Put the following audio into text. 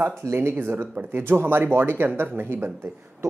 साथ लेने की जरूरत पड़ती है जो हमारी बॉडी के अंदर नहीं बनते। तो